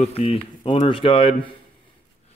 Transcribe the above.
With the owner's guide.